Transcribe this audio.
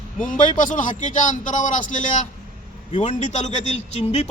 मुंबईपासून हाकेच्या अंतरावर असलेल्या भिवंडी तालुक्यातील चिंबी.